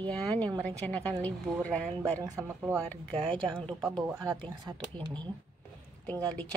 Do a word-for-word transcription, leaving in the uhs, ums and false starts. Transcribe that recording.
Kalian yang merencanakan liburan bareng sama keluarga, jangan lupa bawa alat yang satu ini. Tinggal di